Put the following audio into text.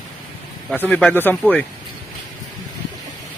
Kaso may bayad daw 10 eh.